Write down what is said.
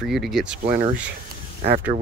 For you to get splinters after.